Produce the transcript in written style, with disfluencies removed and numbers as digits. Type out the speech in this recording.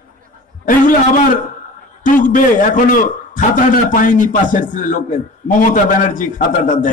এগুলো আবার টুকবে, এখনো খাতাটা পাইনি পাশের লোকের, মমতা ব্যানার্জি খাতাটা দেয়।